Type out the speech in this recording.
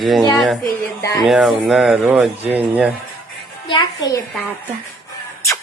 Дякую, тато. Днем народження. Дякую, тато.